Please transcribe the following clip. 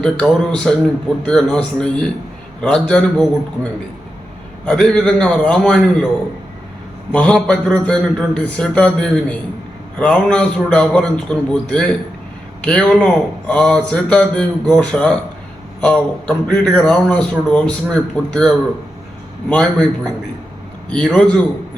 అంటే కౌరవ సైన్యం పూర్తిగా నాశనమయ్యి రాజ్యాన్ని పోగొట్టుకునింది. అదేవిధంగా రామాయణంలో మహాపతివ్రత అయినటువంటి సీతాదేవిని రావణాసురుడు అపహరించుకుని పోతే కేవలం ఆ సీతాదేవి ఘోష కంప్లీట్గా రావణాసురుడు వంశమే పూర్తిగా మాయమైపోయింది. ఈరోజు.